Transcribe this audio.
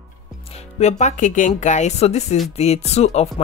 We're back again, guys. So this is day 2 of